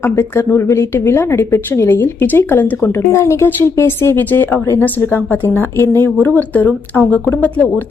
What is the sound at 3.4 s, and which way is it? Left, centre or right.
Speech, left.